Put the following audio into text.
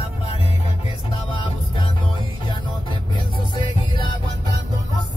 Pareja que estaba buscando y ya no te pienso seguir aguantando. No.